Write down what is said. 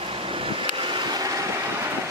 (no speech)